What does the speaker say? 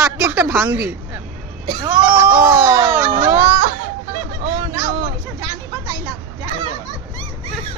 কেকটা ভাঙবি। ও নো। জানি বা তাইলাম।